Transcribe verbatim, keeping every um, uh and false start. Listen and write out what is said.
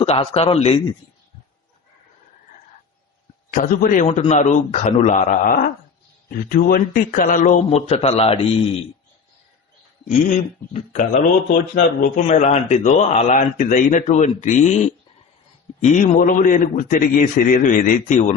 ఆస్కారం లేదు ఇది. తదుపరి ఏమంటున్నారు? ఘనులారా, ఇటువంటి కలలో ముచ్చటలాడి, ఈ కలలో తోచిన రూపం ఎలాంటిదో అలాంటిదైనటువంటి ఈ మూలము లేని గుర్తెరిగే శరీరం ఏదైతే